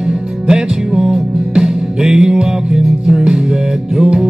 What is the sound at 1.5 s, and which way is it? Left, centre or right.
Music, centre.